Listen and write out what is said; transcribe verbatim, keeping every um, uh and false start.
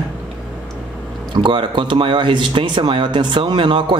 Agora, quanto maior a resistência, maior a tensão, menor a corrente.